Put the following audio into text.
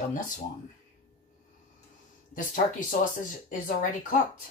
On this one. This turkey sausage is already cooked.